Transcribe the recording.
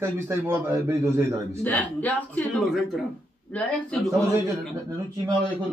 Bys tady mohla být do zítra, kdybys Ne, já chci Zítra. Ne, já chci Samozřejmě tě nenutíme, ale jako.